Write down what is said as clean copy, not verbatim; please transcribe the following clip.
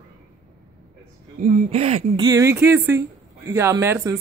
Give me kissy. Y'all, Madison.